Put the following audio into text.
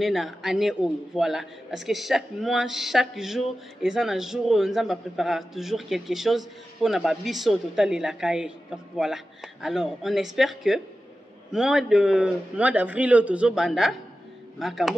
Na année oyo, voilà, parce que chaque mois, chaque jour eza na jour oyo Nzambe aprépara toujours quelque chose mpona babiso totalelaka ye. Donc voilà, alors on espère que mois d'avril oyo tozobanda makambo.